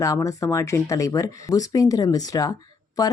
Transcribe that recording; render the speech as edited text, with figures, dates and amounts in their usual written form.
பிராமண சமாஜின் தலைவர் புஷ்பேந்திர மிஸ்ரா,